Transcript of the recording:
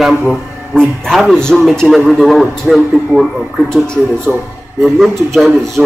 Group. We have a Zoom meeting every day where we train people on crypto trading. So the link to join the Zoom.